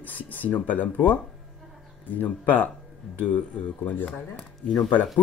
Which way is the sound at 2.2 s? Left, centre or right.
Left.